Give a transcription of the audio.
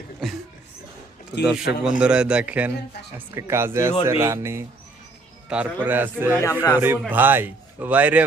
তো দর্শক বন্ধুরা দেখেন আজকে কাজে আছে রানী, তারপরে আছে শরীফ ভাই। বাইরে।